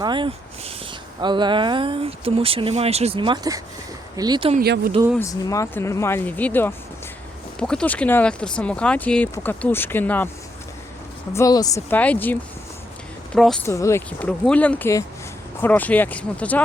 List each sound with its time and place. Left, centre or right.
0.0 s speech: centre
4.6 s speech: right
5.2 s speech: centre
11.3 s speech: centre